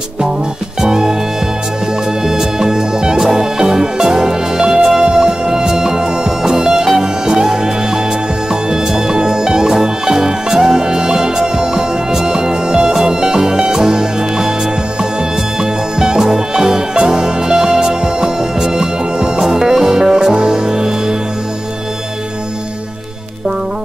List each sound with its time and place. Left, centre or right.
0.7 s music: centre
2.2 s music: centre
15.6 s music: centre